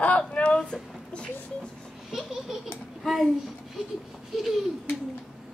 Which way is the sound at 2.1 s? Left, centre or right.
Centre.